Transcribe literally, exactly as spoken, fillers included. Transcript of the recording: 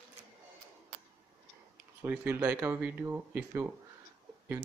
So if you like our video, if you if